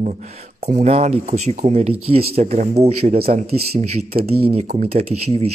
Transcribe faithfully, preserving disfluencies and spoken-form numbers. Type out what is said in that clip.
Comunali, così come richiesti a gran voce da tantissimi cittadini e comitati civici.